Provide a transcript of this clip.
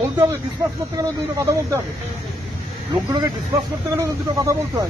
বলতে হবে, ডিসপার্স করতে গেলেও দুটো কথা বলতে হবে, লোকগুলোকে ডিসপার্স করতে গেলেও দুটো কথা বলতে হয়।